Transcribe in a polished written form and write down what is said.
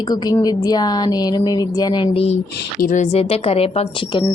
Cooking విద్య, నేను మీ విద్యానండి. ఈరోజైతే కరివేపాకు చికెన్.